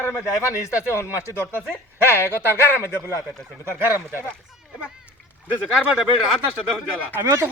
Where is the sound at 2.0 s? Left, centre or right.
Left.